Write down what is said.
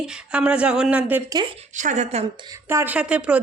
আমরা জগন্নাথ দেবকে সাজাতাম। তার সাথে।